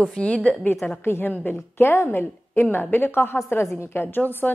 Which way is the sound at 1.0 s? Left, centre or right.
Left.